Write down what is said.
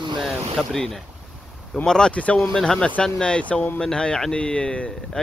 مكبرينه. ومرات يسوون منها مسنة، يسوون منها يعني.